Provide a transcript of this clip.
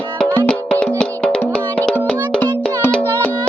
मन भिजली माणिक मोत्यांच्या.